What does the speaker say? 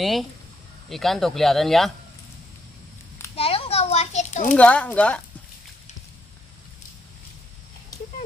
Ini ikan tuh kelihatan ya. Dalam nggak wasit tuh? Enggak.